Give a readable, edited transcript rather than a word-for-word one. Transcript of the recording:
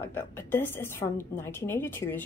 Though. But this is from 1982, as